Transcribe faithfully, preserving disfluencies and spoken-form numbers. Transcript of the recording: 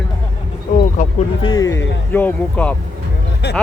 โอ้ขอบคุณพี่โยหมูกรอบ